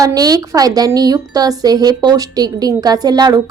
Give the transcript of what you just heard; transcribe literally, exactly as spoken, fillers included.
अनेक फायद्यांनी युक्त असे हे पौष्टिक डिंकाचे लाडू.